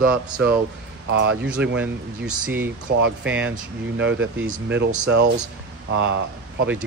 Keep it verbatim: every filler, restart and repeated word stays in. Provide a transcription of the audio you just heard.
Up. So uh, usually when you see clogged fans, you know that these middle cells uh, probably